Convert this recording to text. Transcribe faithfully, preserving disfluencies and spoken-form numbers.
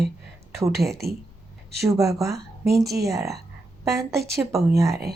ထိုးထည့်သည်။ယူပါကွာ၊မင်းကြည့်ရတာပန်းသိပ်ချစ်ပုံရတယ်။